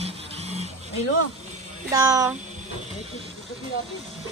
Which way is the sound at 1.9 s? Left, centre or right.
Centre.